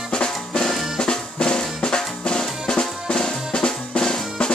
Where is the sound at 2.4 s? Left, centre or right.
Centre.